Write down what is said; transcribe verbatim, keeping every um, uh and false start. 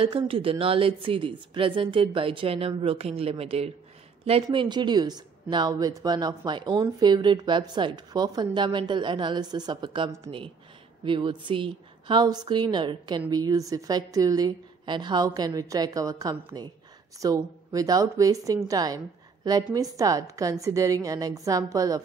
Welcome to the Knowledge Series presented by Jainam Broking Limited. Let me introduce now with one of my own favorite website for fundamental analysis of a company. We would see how screener can be used effectively and how can we track our company. So without wasting time, let me start considering an example of